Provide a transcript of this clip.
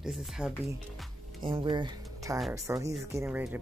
This is hubby, and we're tired, so he's getting ready to